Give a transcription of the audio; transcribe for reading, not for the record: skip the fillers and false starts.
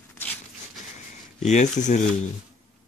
Y este es el.